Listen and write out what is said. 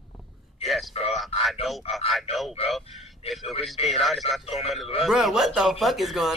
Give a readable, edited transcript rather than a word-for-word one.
Yes, bro. I know, bro. If we're just being honest, not to throw him under the rug. Bro, what the fuck is going